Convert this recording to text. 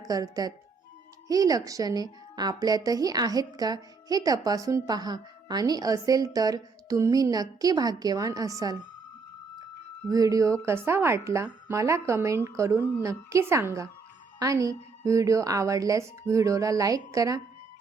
करतात. ही लक्षणे आपल्यातही आहेत का हे तपासून पहा आणि असेल तर तुम्ही नक्की भाग्यवान असाल. व्हिडिओ कसा वाटला मला कमेंट करून नक्की सांगा आणि व्हिडिओ आवडल्यास व्हिडिओला लाईक करा.